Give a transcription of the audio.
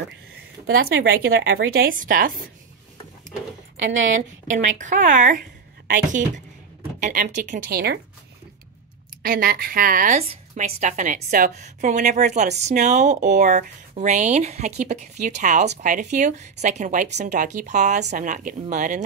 But that's my regular everyday stuff. And then in my car, I keep an empty container, and that has my stuff in it. So for whenever it's a lot of snow or rain, I keep a few towels, quite a few, so I can wipe some doggy paws so I'm not getting mud in